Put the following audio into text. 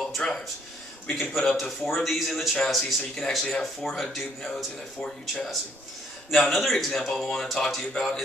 Drives. We can put up to 4 of these in the chassis, so you can actually have 4 Hadoop nodes in a 4U chassis. Now, another example I want to talk to you about